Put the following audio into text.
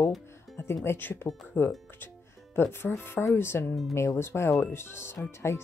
I think they're triple cooked, but for a frozen meal as well, it was just so tasty.